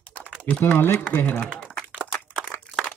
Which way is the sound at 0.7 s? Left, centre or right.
Left.